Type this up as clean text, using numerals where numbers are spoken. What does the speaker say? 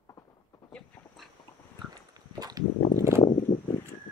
Yep.